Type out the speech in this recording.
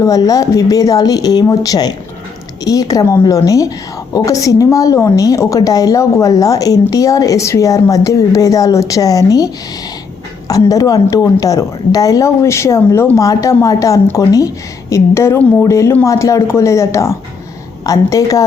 వల్ల విభేదాలు ఏమొచ్చాయి? ఈ క్రమంలోనే ఒక సినిమాలోని ఒక డైలాగ్ వల్ల ఎన్టీఆర్, ఎస్వీఆర్ మధ్య విభేదాలు వచ్చాయని అందరూ అంటూ ఉంటారు. డైలాగ్ విషయంలో మాట మాట అనుకొని ఇద్దరు 3 ఏళ్ళు మాట్లాడుకోలేదట. అంతేకాదు.